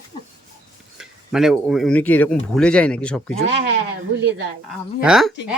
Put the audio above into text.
মানে উনি কি এরকম ভুলে যায় নাকি সব কিছু? হ্যাঁ হ্যাঁ হ্যাঁ, ভুলে যায়। হ্যাঁ?